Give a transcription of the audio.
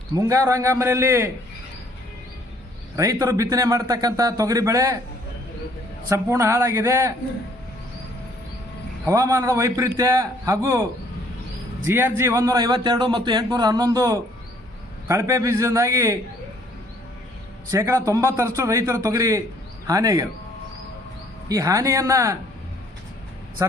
ಮುಂಗಾರು ಹಂಗಾಮಿನಲ್ಲಿ ರೈತರು ಬಿತ್ತನೆ ಮಾಡತಕ್ಕಂಥ ತೊಗರಿ ಬೆಳೆ ಸಂಪೂರ್ಣ ಹಾಳಾಗಿದೆ. ಹವಾಮಾನದ ವೈಪರೀತ್ಯ ಹಾಗೂ GRG 152 ಮತ್ತು 811 ಕಳಪೆ ಬೀಜದಿಂದಾಗಿ 90%ರಷ್ಟು ರೈತರ ತೊಗರಿ ಹಾನಿಯಾಗ್ಯವ. ಈ ಹಾನಿಯನ್ನು.